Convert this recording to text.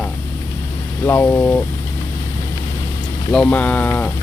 เรามา